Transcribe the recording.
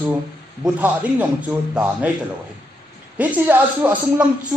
Chu bu thah ding jong chu da ngai talou ahi. Hiche jeh a chu asung lang chu.